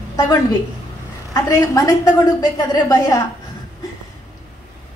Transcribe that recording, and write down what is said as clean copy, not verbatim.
ತಗೊಂಡ್ವಿ. ಆದರೆ ಮನೆಗೆ ತಗೊಂಡೋಗ್ಬೇಕಾದ್ರೆ ಭಯ.